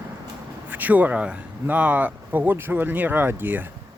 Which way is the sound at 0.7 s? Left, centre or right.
Right.